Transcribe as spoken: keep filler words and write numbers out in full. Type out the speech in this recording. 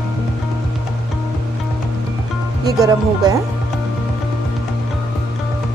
ये गरम हो गया है।